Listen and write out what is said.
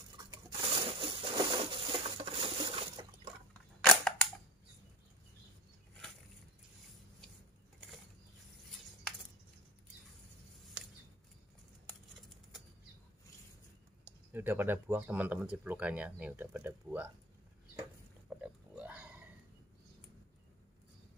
Ini udah pada buah teman-teman ciplukannya. Nih udah pada buah. Udah pada buah.